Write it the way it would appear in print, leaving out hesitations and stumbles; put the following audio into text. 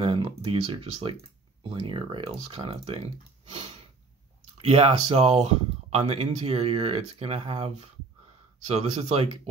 Then these are just like linear rails kind of thing. Yeah, so on the interior, it's gonna have, so this is like